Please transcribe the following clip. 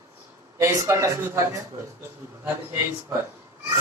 এই স্কয়ারটা শুধু থাকে, তাহলে এ স্কয়ার।